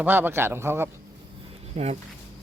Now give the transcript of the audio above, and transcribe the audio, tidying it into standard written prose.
สภาพอากาศของเขาครับ นะครับ